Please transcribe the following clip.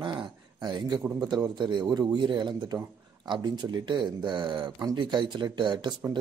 எங்கள் குடும்பத்தில் ஒருத்தர் ஒரு உயிரை இழந்துட்டோம் அப்படின்னு சொல்லிட்டு இந்த பன்றி காய்ச்சலை டெஸ்ட் பண்ணுற.